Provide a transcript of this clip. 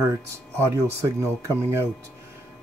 Hertz audio signal coming out.